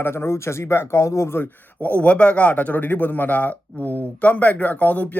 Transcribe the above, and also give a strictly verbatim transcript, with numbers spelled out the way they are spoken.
ဒါကျွန်တော်တို့ Chelsea ဘက်အကောင်းဆုံးဆိုဟို Welbeck ကဒါကျွန်တော်ဒီနေ့ပွဲမှာဒါဟို comeback အတွက်အကောင်းဆုံး။